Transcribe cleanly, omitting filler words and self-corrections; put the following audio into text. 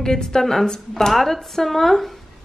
Geht's dann ans Badezimmer.